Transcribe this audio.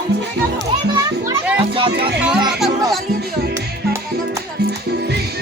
আচ্ছা আচ্ছা।